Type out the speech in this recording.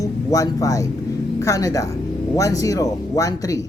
15. Canada, 1013.